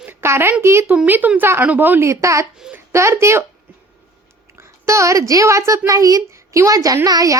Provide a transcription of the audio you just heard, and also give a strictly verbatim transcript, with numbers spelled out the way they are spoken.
कारण की तुम्ही तुमचा अनुभव लिहितात तर ते तर जे वाचत नाहीत किंवा ज्यांना या.